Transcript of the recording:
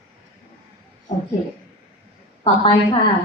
โอเค ต่อไปค่ะ